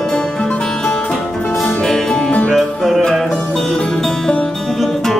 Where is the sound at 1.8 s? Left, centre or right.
Centre.